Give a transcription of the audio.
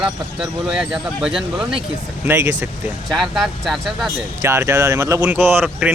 पत्थर बोलो या ज़्यादा वजन बोलो, नहीं खींच सकते. नहीं खींच सकते. चार दांत, चार चार दांत है. चार चार दांत, मतलब उनको और ट्रेनिंग.